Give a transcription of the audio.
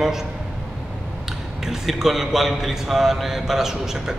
Que el circo en el cual utilizan para sus espectáculos.